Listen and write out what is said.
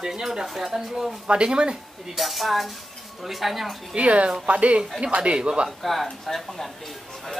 D-nya udah kelihatan belum? Pak D-nya mana? Di depan. Tulisannya maksudnya. Iya, Pak D. Ini Pak D, Bapak. Bukan, saya pengganti.